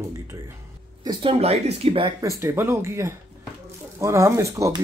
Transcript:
होगी। तो ये इस टाइम लाइट इसकी बैक पे स्टेबल हो गई है और हम इसको अभी।